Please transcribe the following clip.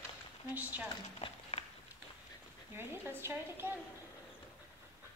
Nice job. You ready? Let's try it again.